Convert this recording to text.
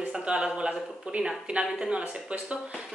Están todas las bolas de purpurina. Finalmente no las he puesto.